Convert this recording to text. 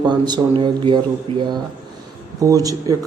511 રૂપિયા. ભુજ.